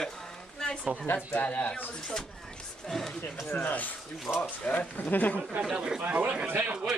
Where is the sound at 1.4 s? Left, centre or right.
Left.